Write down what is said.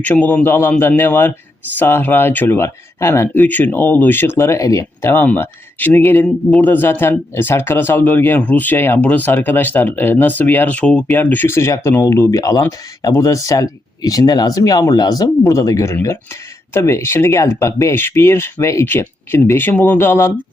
3'ün bulunduğu alanda ne var? Sahra çölü var. Hemen 3'ün olduğu şıkları eleyeyim. Tamam mı? Şimdi gelin burada zaten sert karasal bölge Rusya, yani burası arkadaşlar nasıl bir yer? Soğuk bir yer, düşük sıcaklığın olduğu bir alan. Ya burada sel içinde lazım, yağmur lazım. Burada da görünmüyor. Tabii şimdi geldik bak 5, 1 ve 2. Şimdi 5'in bulunduğu alan